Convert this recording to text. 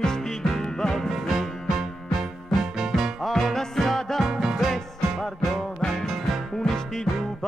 Uništi ljubav tu, a ona sada bez pardona uništi ljubav.